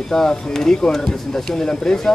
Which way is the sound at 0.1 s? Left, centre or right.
Centre.